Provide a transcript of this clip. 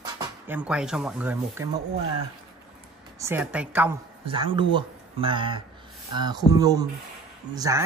Em quay cho mọi người một cái mẫu xe tay cong dáng đua mà khung nhôm giá.